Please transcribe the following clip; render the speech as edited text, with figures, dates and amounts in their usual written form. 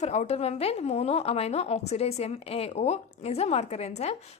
For outer membrane, monoamino oxidase MAO is a marker enzyme.